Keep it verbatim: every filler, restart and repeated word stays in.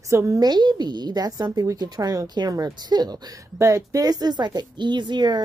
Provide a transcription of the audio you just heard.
So maybe that's something we can try on camera too. But this is like an easier